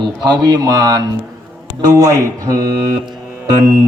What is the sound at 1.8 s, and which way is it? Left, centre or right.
Speech, right.